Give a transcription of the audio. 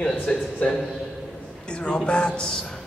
United States, same. These are all bats.